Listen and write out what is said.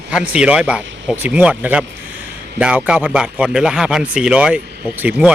1,400 บาท 60 งวดนะครับ ดาวน์ 9,000 บาทผ่อนเดือนละ 5,460 งวด